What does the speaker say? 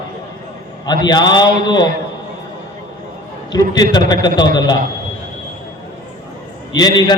ಅದು ಯಾವುದು ತೃಪ್ತಿ ತರ್ತಕ್ಕಂಥದ್ದಲ್ಲ. ಏನೀಗ.